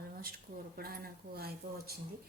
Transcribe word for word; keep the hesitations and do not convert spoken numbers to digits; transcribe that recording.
Almost కూర కూడా నాకు అయిపోవచ్చింది.